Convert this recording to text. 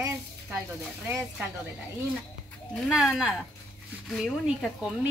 Caldo de res, caldo de gallina, nada, nada. Mi única comida.